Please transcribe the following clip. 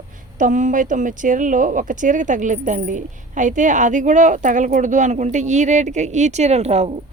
99 చీరల్లో ఒక చీరకి తగిలిద్దండి. అయితే అది కూడా తగలకూడదు అనుకుంటే ఈ రేటుకి ఈ చీరలు రావు.